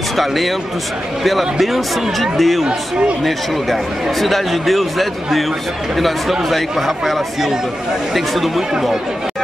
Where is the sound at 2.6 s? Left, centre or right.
Right.